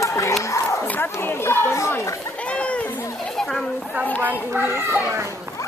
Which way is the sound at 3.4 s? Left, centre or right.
Centre.